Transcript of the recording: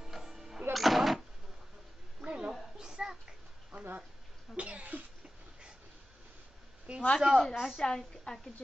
You got the shot? No, you don't. You suck. I'm not. Okay. He Well, I could sucks. just.